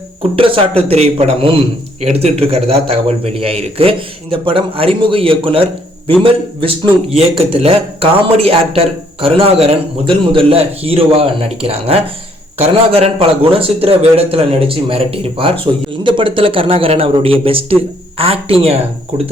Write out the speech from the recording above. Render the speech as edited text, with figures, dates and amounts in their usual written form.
குற்றச்சாட்டு திரைப்படமும் எடுத்துட்டு இருக்கிறதா தகவல் வெளியாயிருக்கு. இந்த படம் அறிமுக இயக்குனர் விமல் விஷ்ணு இயக்கத்தில் காமெடி ஆக்டர் கருணாகரன் முதல் முதல்ல ஹீரோவாக நடிக்கிறாங்க. கருணாகரன் பல குணசித்திர வேடத்தில் நடித்து மிரட்டியிருப்பார். ஸோ இந்த படத்தில் கருணாகரன் அவருடைய பெஸ்ட்டு ஆக்டிங்கை கொடுத்து.